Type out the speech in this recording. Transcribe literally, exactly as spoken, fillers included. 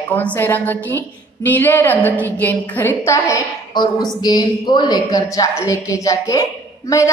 कौन से रंग की? नीले रंग की गेंद खरीदता है और उस गेंद को लेकर जा लेके जाके मैदान।